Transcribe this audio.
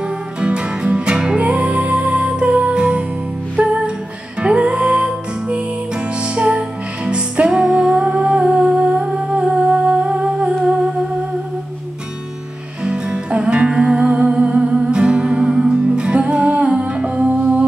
Nie daj, by letnim się stał. Abba.